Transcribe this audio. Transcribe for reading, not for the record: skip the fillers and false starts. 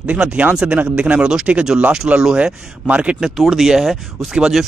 देखना ध्यान से देखना मेरे दोस्त, ठीक है। जो लास्ट वाला लो है मार्केट ने तोड़ दिया है, उसके बाद जो